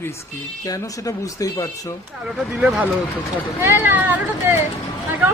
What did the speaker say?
Risky, কেন সেটা বুঝতেই পারছো। আলোটা দিলে ভালো হতো ফটো। হ্যাঁ, আলোটা দে।